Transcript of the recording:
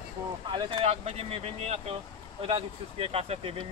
Ale to jak będziemy wymieniać, to od razu wszystkie kasety wymieniamy.